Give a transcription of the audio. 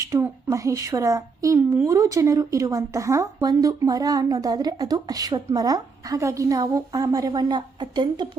ವಿಷ್ಣು, ಮಹೇಶ್ವರ ಈ ಮೂರು ಜನರು ಇರುವಂತಹ ಒಂದು ಮರ ಅನ್ನೋದಾದ್ರೆ ಅದು ಅಶ್ವತ್ಥ ಮರ. ಹಾಗಾಗಿ ನಾವು ಆ ಮರವನ್ನ ಅತ್ಯಂತ.